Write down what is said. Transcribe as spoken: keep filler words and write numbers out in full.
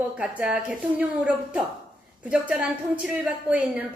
가짜 개통령으로부터 부적절한 통치를 받고 있는.